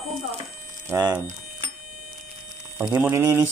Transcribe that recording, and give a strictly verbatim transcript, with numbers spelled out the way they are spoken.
Yan. Pag di mo nilinis.